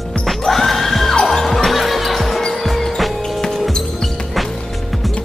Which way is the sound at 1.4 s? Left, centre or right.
Centre.